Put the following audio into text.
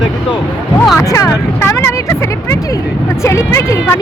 দেখি তো। ও আচ্ছা, তার মানে আমি একটা সেলিব্রিটি, সেলিব্রিটি মানে।